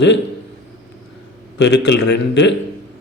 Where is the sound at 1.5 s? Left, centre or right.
Left.